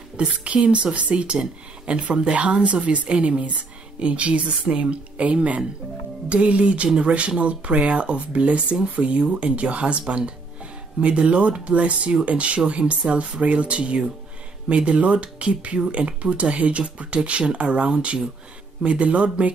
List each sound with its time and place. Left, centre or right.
0.2 s speech: right